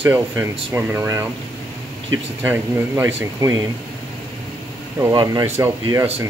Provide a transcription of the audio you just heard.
Sailfin swimming around. Keeps the tank nice and clean. Got a lot of nice LPS in